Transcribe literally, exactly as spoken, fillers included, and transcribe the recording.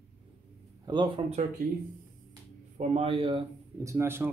Hello from Turkey. For my uh, international.